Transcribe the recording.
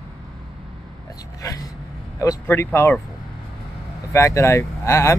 That was pretty powerful. The fact that I'm